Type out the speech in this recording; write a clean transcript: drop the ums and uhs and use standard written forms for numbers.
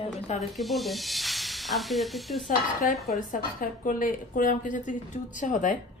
তাদেরকে বলবেন আমাকে যাতে একটু সাবস্ক্রাইব করে, সাবস্ক্রাইব করে আমাকে যাতে একটু উৎসাহ দেয়।